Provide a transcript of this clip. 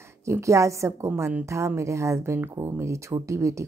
क्योंकि आज सबको मन था, मेरे हस्बैंड को, मेरी छोटी बेटी।